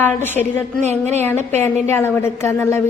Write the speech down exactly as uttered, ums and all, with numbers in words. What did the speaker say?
ആളുടെ ശരീരത്തിന് എങ്ങനെയാണ് പാൻറ്റിന്റെ അളവെടുക്കുക എന്നുള്ള.